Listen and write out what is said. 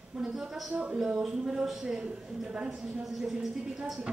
Bueno, en todo caso, los números entre paréntesis son las desviaciones típicas y